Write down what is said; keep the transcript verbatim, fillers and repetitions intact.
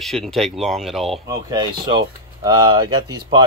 Shouldn't take long at all. Okay, so uh, I got these pots.